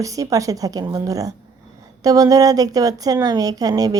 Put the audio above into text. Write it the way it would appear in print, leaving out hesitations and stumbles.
পাশে থাকেন বন্ধুরা। তো বন্ধুরা দেখতে পাচ্ছেন আমি এখানে।